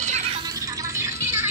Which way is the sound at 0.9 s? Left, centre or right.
Centre.